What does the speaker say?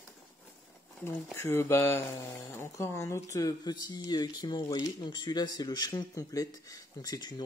Donc bah encore un autre petit qui m'a envoyé. Donc celui-là c'est le Shrink Complete. Donc c'est une